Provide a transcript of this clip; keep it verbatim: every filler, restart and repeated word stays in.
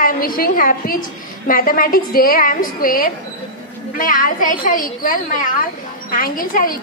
I am wishing happy Mathematics Day. I am square. My all sides are equal. My all angles are equal.